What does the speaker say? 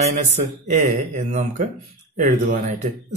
A എന്ന് നമുക്ക് എഴുതുവാനായിട്ട്.